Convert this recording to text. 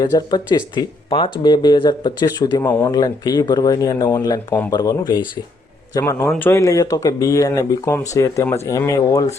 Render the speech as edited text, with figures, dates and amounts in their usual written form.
2025થી 5/2/2025 સુધીમાં online fee ભરવાની અને ઓનલાઈન ફોર્મ ભરવાનું રહેશે. જેમાં નોંધ જોઈ લઈએ તો કે બીએ અને બીકોમ છે, તેમજ એમએ ઓલ.